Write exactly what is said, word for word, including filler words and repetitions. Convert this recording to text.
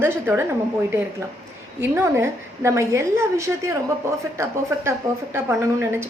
சந்தோஷத்தோட நம்ம போயிட்டே இருக்கலாம். இன்னொன்று, நம்ம எல்லா விஷயத்தையும் ரொம்ப பர்ஃபெக்டாக பர்ஃபெக்டாக பர்ஃபெக்டாக பண்ணணும்னு நினச்சி.